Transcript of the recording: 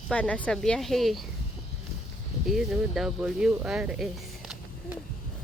Pa, nasa biyahe. Yun o, WRS.